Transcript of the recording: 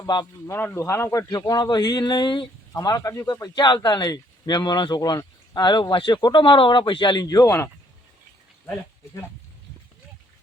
બાપ મારા ડોહાનો કોઈ ઠેકોણો તો હી નહીં. અમારા કદી કોઈ પૈસા હાલતા નહીં મહેમાનો છોકરાને. અરે વાસે ખોટો મારો આવડા પૈસા આલીને ગયો વાના. લે લે, પૈસા લે.